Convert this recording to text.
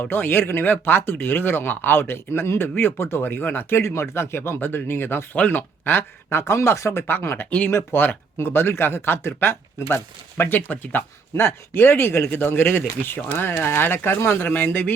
ஆகட்டும், ஏற்கனவே பார்த்துக்கிட்டு இருக்கிறவங்க ஆகட்டும், இந்த வீடியோ பொறுத்த வரைக்கும் நான் கேள்வி மட்டும் தான் கேட்பேன், பதில் நீங்கள் தான் சொல்லணும். நான் கமெண்ட் பாக்ஸில் போய் பார்க்க மாட்டேன், இனிமேல் போகிறேன், உங்கள் பதிலுக்காக காத்திருப்பேன். இது பாரு, பட்ஜெட் பற்றி தான். என்ன ஏழைகளுக்கு இது அங்கே இருக்குது விஷயம். அட கர்மாந்திரமே, இந்த.